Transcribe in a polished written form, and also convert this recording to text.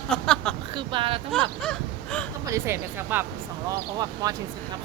คือมาแล้วต้องแบบ ต้องปฏิเสธไปสักแบบสองรอบเพราะว่าพอถึงเสร็จแล้ว